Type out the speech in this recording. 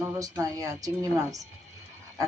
Noodles না, চিংড়ি মাছ।